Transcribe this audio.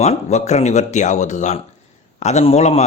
வக்ர நிவர்த்தி ஆவதுதான். அதன் மூலமாக.